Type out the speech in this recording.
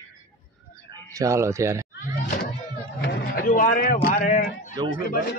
ચાલો ત્યારે. હજુ વારે વારે.